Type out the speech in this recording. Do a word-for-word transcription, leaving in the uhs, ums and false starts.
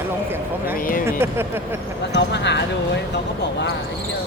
ลงเสียงคมนะ ไม่มีไม่มี แล้วเขามาหาดูเว้ยเขาก็บอกว่าไอ้เหี้ย